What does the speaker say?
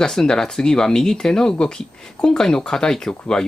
が済んだら次は右手の動き。今回の課題曲は。